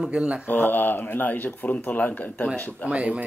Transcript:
Ma gelina. Oo micnaha ishag furinta laanka intaa gashid. May.